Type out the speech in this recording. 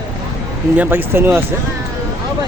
Indian পাকিস্তানিও আছে।